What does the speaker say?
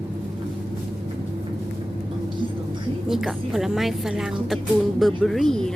นี่ก็ผลไม้ฝรั่งตระกูลเบอร์เบอรี่